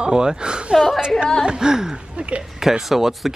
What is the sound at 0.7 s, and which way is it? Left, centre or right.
Speech, centre.